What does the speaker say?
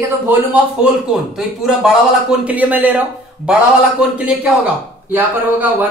तो volume of whole cone, तो ये पूरा बड़ा वाला कोन के लिए मैं ले रहा हूं। बड़ा वाला कोन के लिए क्या होगा, यहाँ पर होगा 1।